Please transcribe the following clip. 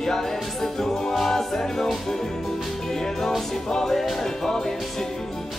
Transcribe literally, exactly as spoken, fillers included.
Ja jestem tu, a ze mną ty. Jedno ci powiem, powiem ci.